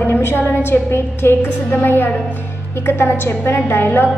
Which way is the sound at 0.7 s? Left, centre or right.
Left.